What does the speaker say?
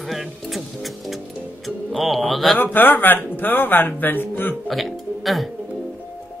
To, to, to, to. Åh, det Prøv å være velten. Ok.